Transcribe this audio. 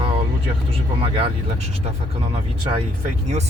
O ludziach, którzy pomagali dla Krzysztofa Kononowicza i fake news.